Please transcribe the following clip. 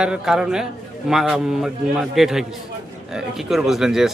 কারণে ডেট হয়ে গেছে। কি করে বুঝলেন যে?